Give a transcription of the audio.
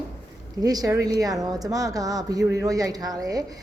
ဒီနေ့ sharing လေးကတော့ကျမကဗီဒီယိုတွေတော့ရိုက်ထားတယ်။